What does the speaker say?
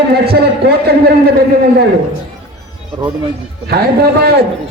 లక్షల కోట్లకు పెరిగిన బడ్జెట్ అంటాడు. హైదరాబాద్.